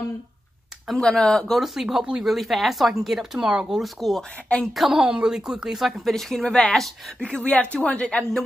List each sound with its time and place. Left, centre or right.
0.8 s a woman's voice: centre
1.6 s a woman's voice: centre
3.8 s a woman's voice: centre